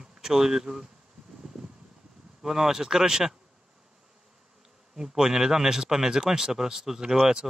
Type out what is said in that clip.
Пчелы вижу. Выносят. Короче, вы поняли, да? У меня сейчас память закончится, просто тут заливается.